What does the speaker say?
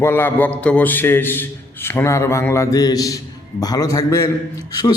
বলা বক্তব্য শেষ। সোনার বাংলাদেশ। ভালো থাকবেন, সুস্থ।